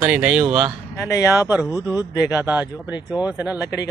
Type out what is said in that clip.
नहीं हुआ। मैंने यहाँ पर हुद हुद देखा था जो अपनी चोंच से ना लकड़ी।